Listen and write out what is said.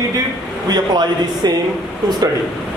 We did, we apply the same to study.